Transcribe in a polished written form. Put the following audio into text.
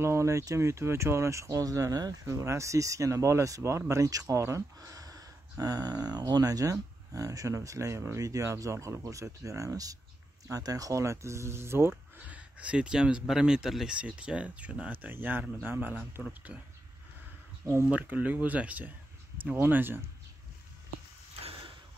Assalomu alaykum, YouTube chorva ishqibozlari. Shu rossiyskini bolasi bor, birinchi qorin g'o'najan. Shuni sizlarga bir video obzor qilib ko'rsatib beramiz. Atay holati zo'r. Setkamiz 1 metrlik setka, shuni atay yarmidan baland turibdi. 11 kunlik bo'zakcha. G'o'najan.